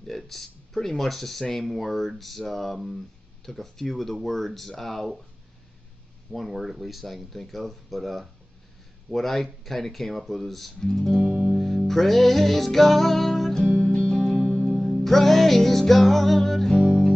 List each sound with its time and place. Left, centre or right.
0.0 s speech: centre
6.3 s speech: centre
11.5 s music: centre
13.7 s music: centre
14.8 s music: centre